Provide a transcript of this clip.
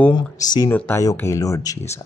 Kung sino tayo kay Lord Jesus.